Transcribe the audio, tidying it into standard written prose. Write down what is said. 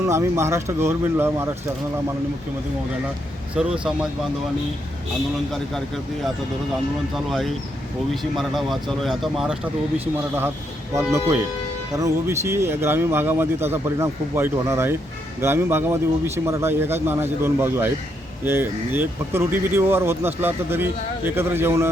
म्हणून आम्ही महाराष्ट्र गव्हर्नमेंटला, महाराष्ट्र शासनाला, माननीय मुख्यमंत्री महोदयांना, सर्व समाज बांधवांनी, आंदोलनकारी कार्यकर्ते, आता दररोज आंदोलन चालू आहे, ओबीसी मराठा वाद चालू आहे. आता महाराष्ट्रात ओबीसी मराठा हा वाद नको आहे, कारण ओबीसी ग्रामीण भागामध्ये त्याचा परिणाम खूप वाईट होणार आहे. ग्रामीण भागामध्ये ओबीसी मराठा एकाच नाण्याचे दोन बाजू आहेत. हे एक फक्त रोटीबिटी व्यवहार होत नसला तर तरी एकत्र जेवणं.